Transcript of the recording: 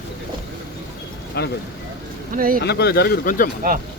అనుకో అన్న, కొంచెం జరుగుతుంది కొంచెం.